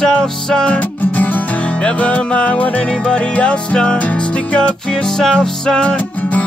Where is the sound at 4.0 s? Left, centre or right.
Left.